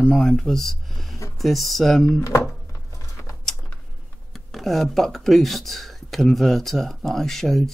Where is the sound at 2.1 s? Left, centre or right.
Left.